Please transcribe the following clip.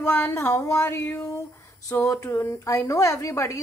Everyone, how are you? I know everybody.